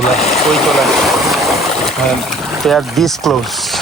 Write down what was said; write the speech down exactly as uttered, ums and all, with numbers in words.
কই চলে? They are this close.